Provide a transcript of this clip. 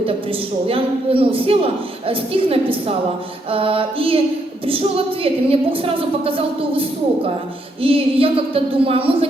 Пришел. Я, ну, села, стих написала, и пришел ответ, и мне Бог сразу показал то высокое. И я как-то думаю, мы